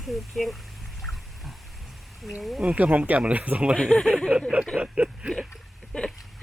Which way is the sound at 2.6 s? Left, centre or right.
Right.